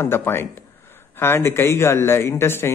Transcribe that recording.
அந்த point. Hand கை காலில் intestine.